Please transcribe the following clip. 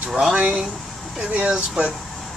Drying, it is, but